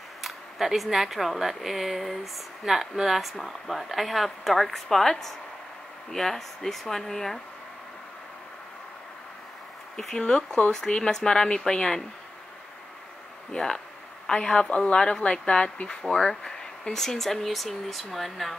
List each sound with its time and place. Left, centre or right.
0.2 s speech: centre
9.9 s speech: centre
13.5 s speech: centre
16.4 s speech: centre